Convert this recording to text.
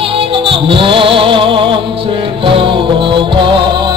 Nuam che Poubauhmei.